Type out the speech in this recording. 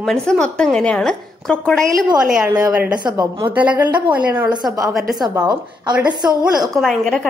Humans മൊത്തം ഇങ്ങനെയാണ്, crocodile പോലെയാണ് അവരുടെ സ്വഭാവം, മുതലകളുടെ പോലെയാണ് അവരുടെ സ്വഭാവം. അവരുടെ സോള് ഒക്കെ ഭയങ്കര.